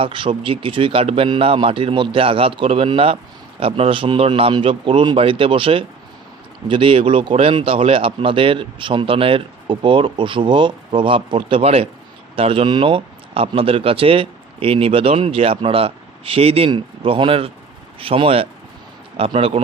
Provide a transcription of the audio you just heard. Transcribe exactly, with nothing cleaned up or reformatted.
সবজি কিছুই কাটবেন না, মাটির মধ্যে আঘাত করবেন না। আপনারা সুন্দর নাম জপ করুন বাড়িতে বসে। যদি এগুলো করেন তাহলে আপনাদের সন্তানের উপর অশুভ প্রভাব পড়তে পারে। তার জন্য আপনাদের কাছে এই নিবেদন যে আপনারা সেই দিন গ্রহণের সময় আপনারা কোনো।